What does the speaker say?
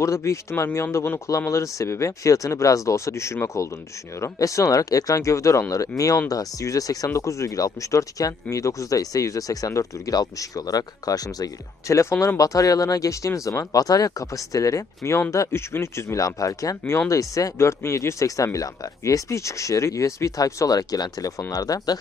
Burada büyük ihtimal Mi 10'da bunu kullanmalarının sebebi fiyatını biraz da olsa düşürmek olduğunu düşünüyorum. Ve son olarak ekran gövde oranları Mi 10'da %89,64 iken Mi 9'da ise %84,62 olarak karşımıza geliyor. Telefonların bataryalarına geçtiğimiz zaman batarya kapasiteleri Mi 10'da 3300 mAh iken Mi 10'da ise 4780 mAh. USB çıkışları USB Type-C olarak gelen telefonlarda da